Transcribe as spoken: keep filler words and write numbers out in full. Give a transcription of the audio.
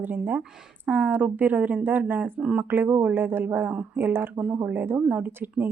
ರುಬ್ಬಿರೋದ್ರಿಂದ ಮಕ್ಕಳಿಗೂ ಒಳ್ಳೆಯದಲ್ವ, ಎಲ್ಲರಿಗೂ ಒಳ್ಳೆಯದು. ನೋಡಿ, ಚಟ್ನಿ.